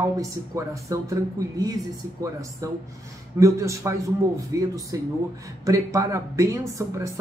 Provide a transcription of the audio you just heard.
Esse coração, tranquilize esse coração. Meu Deus, faz um mover do Senhor, prepara a bênção para essa